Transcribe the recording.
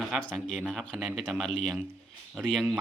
นะครับ สังเกตนะครับ คะแนนก็จะมาเรียง เรียง